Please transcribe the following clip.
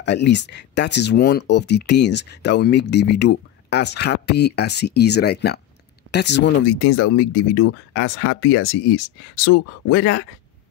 At least that is one of the things that will make Davido as happy as he is right now. That is one of the things that will make Davido as happy as he is. So whether